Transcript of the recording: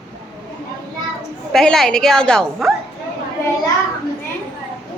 પહેલા એટલે કે અગાઉ, હા. પહેલા हमने.